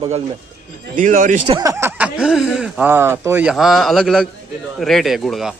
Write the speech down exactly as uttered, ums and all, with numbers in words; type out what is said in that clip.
बगल में दिल और स्टार। हाँ, तो यहाँ अलग अलग रेट है गुड़ का।